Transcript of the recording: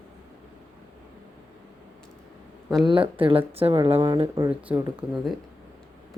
നല്ല തിളച്ച വെള്ളമാണ് ഒഴിച്ചു കൊടുക്കുന്നത്.